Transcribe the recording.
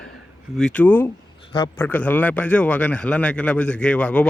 विचू साप फटका झाला नाही पाहिजे, वाघाने हल्ला नाही केला पाहिजे. घे वाघोबा.